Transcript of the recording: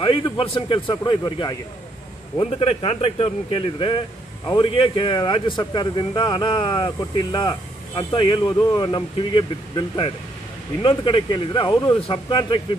5% ಕೆಲಸ ಕೂಡ ಇದುವರೆಗೆ ಆಗಿಲ್ಲ. ಒಂದು ಕಡೆ ಕಾಂಟ್ರಾಕ್ಟರ್ನ ಕೇಳಿದರೆ ಅವರಿಗೆ ರಾಜ್ಯ ಸರ್ಕಾರದಿಂದ ಹಣ ಕೊಟ್ಟಿಲ್ಲ ಅಂತ ಹೇಳುವುದು ನಮ್ಮ ಕಿವಿಗೆ ಬೀಳ್ತಾ ಇದೆ. ಇನ್ನೊಂದು ಕಡೆ ಕೇಳಿದರೆ ಅವರು ಸಬ್ ಕಾಂಟ್ರಾಕ್ಟ್.